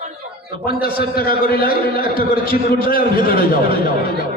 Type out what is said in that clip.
তো 50-60 টাকা করে লাই, একটা করে চিটকুট দেয় আর ভেতরে যাও।